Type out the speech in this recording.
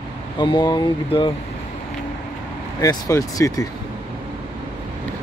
Among the asphalt city.